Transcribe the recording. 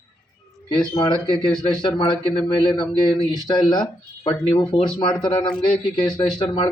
Case ಮಾಡೋಕ್ಕೆ, case register ಮಾಡೋಕ್ಕೆ ನಿಮ್ಮ ಮೇಲೆ ನಮಗೆ ಏನು ಇಷ್ಟ ಇಲ್ಲ. ಬಟ್ ನೀವು ಫೋರ್ಸ್ ಮಾಡ್ತಾರ ನಮಗೆ ಕಿ ಕೇಸ್ ರಿಜಿಸ್ಟರ್.